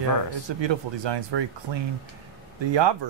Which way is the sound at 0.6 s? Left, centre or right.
Right.